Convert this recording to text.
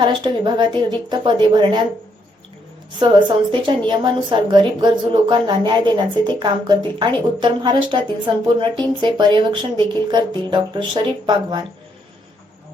महाराष्ट्र विभागातील रिक्त पदे भरण्यासह संस्थेच्या नियमानुसार गरीब गरजू लोकांना न्याय देण्याचे ते काम करतील आणि उत्तर महाराष्ट्रातील संपूर्ण टीमचे पर्यवेक्षण देखील करतील. डॉक्टर शरीफ बागवान.